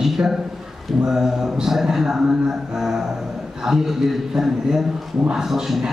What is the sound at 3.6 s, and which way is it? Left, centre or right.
A man's voice, centre.